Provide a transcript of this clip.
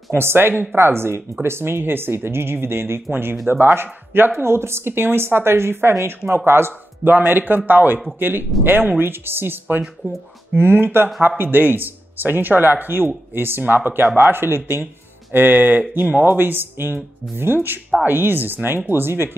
Conseguem trazer um crescimento de receita, de dividendo e com a dívida baixa. Já tem outros que têm uma estratégia diferente, como é o caso do American Tower, porque ele é um REIT que se expande com muita rapidez. Se a gente olhar aqui esse mapa aqui abaixo, ele tem imóveis em 20 países, né? Inclusive aqui.